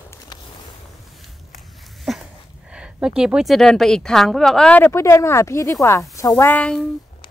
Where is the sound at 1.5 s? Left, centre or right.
Centre.